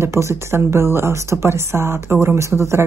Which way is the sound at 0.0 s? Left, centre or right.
Right.